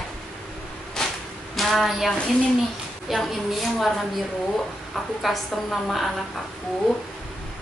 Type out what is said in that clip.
Nah, yang ini nih, yang ini yang warna biru, aku custom nama anak aku.